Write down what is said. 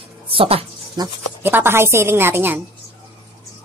Sopa, no? Ipapa-high ceiling natin yan.